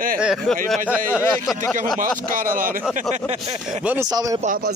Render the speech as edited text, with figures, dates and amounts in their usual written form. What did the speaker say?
É, mas aí é que tem que arrumar os caras lá, né? Manda um salve aí pra rapaziada.